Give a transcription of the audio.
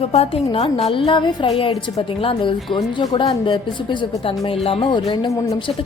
இப்போ பார்த்தீங்கன்னா நல்லாவே ஃப்ரை ஆகிடுச்சு பார்த்தீங்களா. அந்த கொஞ்சம் கூட அந்த பிசுபிசுப்பு தன்மை இல்லாமல் ஒரு 2-3 நிமிஷத்துக்கு.